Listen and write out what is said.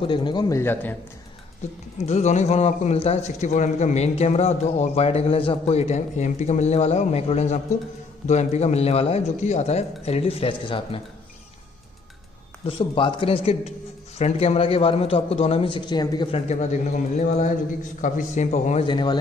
देखने को मिल जाते हैं। तो दोस्तों दोनों ही फ़ोन में आपको मिलता है 64 MP का मेन कैमरा और wide angle lens आपको 8 MP का मिलने वाला है और मैक्रो लेंस आपको 2 MP का मिलने वाला है, जो कि आता है LED flash के साथ में। दोस्तों बात करें इसके फ्रंट कैमरा के बारे में तो आपको दोनों में 60 MP का फ्रंट कैमरा देखने को मिलने वाला है, जो कि काफ़ी सेम परफॉर्मेंस देने वाले।